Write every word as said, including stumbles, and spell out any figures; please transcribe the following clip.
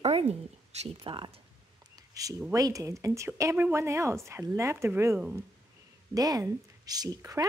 Ernie, she thought. She waited until everyone else had left the room. Then she crept.